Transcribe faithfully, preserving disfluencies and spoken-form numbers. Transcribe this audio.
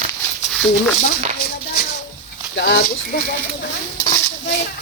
Tulo ba? Gaagos ba?